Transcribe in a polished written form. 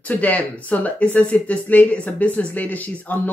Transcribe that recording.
To them. So it's as if this lady is a business lady. She's unknown.